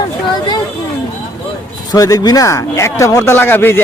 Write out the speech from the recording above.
সই দেখবি না? একটা পর্দা লাগাবি যে।